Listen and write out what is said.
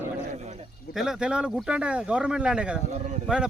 తెలవాలి గుట్ట అంటే గవర్నమెంట్ ల్యాండే కదా. మరి.